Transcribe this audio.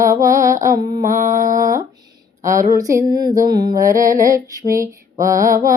வா அம்மா. அருள் சிந்தும் வரலக்ஷ்மி வா.